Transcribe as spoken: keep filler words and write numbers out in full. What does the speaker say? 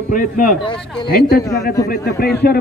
प्रयत्न, hand touch करण्याचा प्रयत्न, प्रेशर.